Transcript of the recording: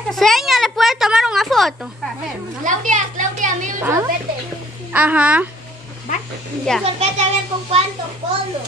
Señor, ¿le puede tomar una foto? Claudia, Claudia, mira un sorbete. Ajá. Ya. Un sorbete a ver con cuánto cono.